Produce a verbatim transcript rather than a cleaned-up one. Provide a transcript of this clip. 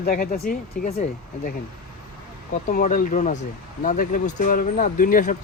দেখাইতেছি, ঠিক আছে? এই দেখেন কত মডেল ড্রোন আছে, না দেখলে বুঝতে পারবেন না। দুনিয়া সব।